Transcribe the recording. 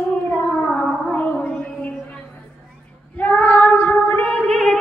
राम आएंगे, राम झूलेंगे।